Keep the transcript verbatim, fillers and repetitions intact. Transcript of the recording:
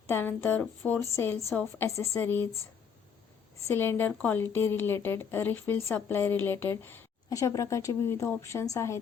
त्यानंतर for sales of accessories, cylinder quality related, refill supply related अशा प्रकारचे विविध ऑप्शन्स आहेत.